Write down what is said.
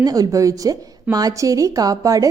ഉത്ഭവിച്ച് Macheri, Kappad,